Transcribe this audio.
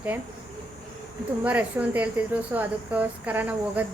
ತುಂಬ ರಶ್ಶು ಅಂತ ಹೇಳ್ತಿದ್ರು. ಸೊ ಅದಕ್ಕೋಸ್ಕರ ನಾವು ಹೋಗೋದು.